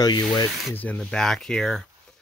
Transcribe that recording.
Show you what is in the back here.